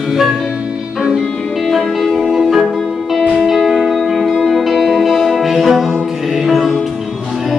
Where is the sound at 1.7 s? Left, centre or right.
Centre.